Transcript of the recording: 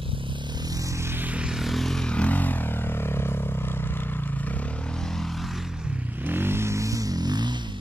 (no speech)